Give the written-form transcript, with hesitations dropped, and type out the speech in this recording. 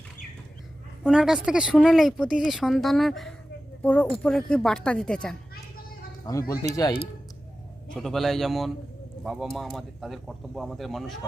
ওনার কাছ থেকে শুনেলেই প্রতিটি সন্তানের উপরে কি বার্তা দিতে চান? আমি বলতে চাই, ছোটোবেলায় যেমন বাবা মা আমাদের, তাদের কর্তব্য আমাদের মানুষ করা।